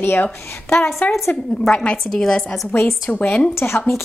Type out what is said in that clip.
Video that I started to write my to-do list as ways to win to help me